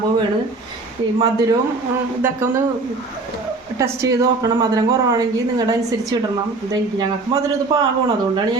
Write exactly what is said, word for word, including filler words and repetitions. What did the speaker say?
പോവുകയാണ്. ഈ മധുരവും ഇതൊക്കെ ഒന്ന് ടെസ്റ്റ് ചെയ്ത് നോക്കണം. മധുരം കുറവാണെങ്കിൽ നിങ്ങളുടെ അനുസരിച്ച് ഇടണം. ഇതെനിക്ക് ഞങ്ങൾക്ക് മധുരം ഇത് പാകമാണ്, അതുകൊണ്ടാണ് ഞാൻ.